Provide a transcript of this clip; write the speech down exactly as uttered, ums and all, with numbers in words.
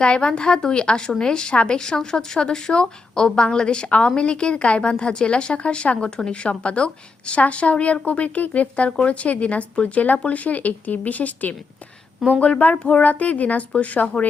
গাইবান্ধা দুই আসনের সাবেক সংসদ সদস্য ও বাংলাদেশ আওয়ামী লীগের গাইবান্ধা জেলা শাখার সাংগঠনিক সম্পাদক শাহ শাহরিয়ার কবিরকে গ্রেফতার করেছে দিনাজপুর জেলা পুলিশের একটি বিশেষ টিম। মঙ্গলবার ভোররাতে দিনাজপুর শহরের।